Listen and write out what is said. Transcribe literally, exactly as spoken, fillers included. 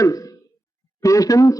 Patience.